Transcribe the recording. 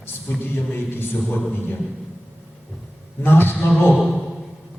З подіями, які сьогодні є. Наш народ.